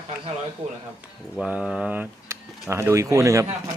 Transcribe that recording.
5,500 คู่นะครับ ว้า ดูอีกคู่หนึ่งครับ 5,000